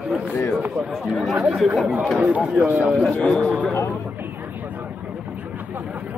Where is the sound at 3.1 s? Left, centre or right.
Centre.